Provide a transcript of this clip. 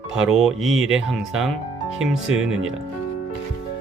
바로 이 일에 항상 힘쓰느니라.